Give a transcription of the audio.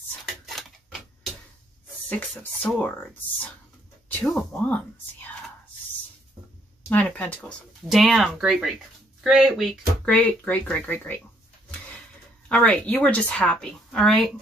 Six of Swords. Two of Wands. Yes. Nine of Pentacles. Damn, great week. Great week. Great, great, great, great, great. All right, you were just happy, all right?